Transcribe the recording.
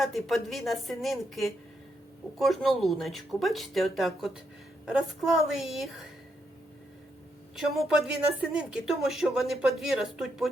По дві насінинки у кожну луночку. Бачите, отак от розклали їх. Чому по дві насінинки? Тому що вони по дві ростуть по